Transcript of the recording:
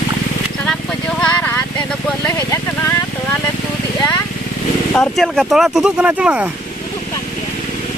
ᱥᱟᱱᱟᱢ ᱠᱚ ᱡᱚᱦᱟᱨ᱾ ᱟᱨ ᱛᱮᱦᱮᱧ ᱫᱚ ᱵᱟᱹᱫᱽ ᱞᱮ ᱦᱮᱡ ᱟᱠᱟᱱᱟ, ᱛᱚᱲᱟ ᱞᱮ ᱛᱩᱫᱮᱜᱼᱟ᱾ ᱟᱨ ᱪᱮᱫ ᱞᱮᱠᱟ ᱛᱚᱲᱟ ᱛᱩᱫᱩᱜ ᱠᱟᱱᱟ ᱪᱮ ᱵᱟᱝᱟ? ᱛᱩᱫᱩᱜ ᱠᱟᱱ ᱜᱮᱭᱟ᱾